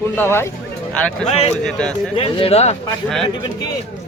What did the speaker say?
কোনটা ভাই? আর একটা সবুজ যেটা আছে। এটা? হ্যাঁ।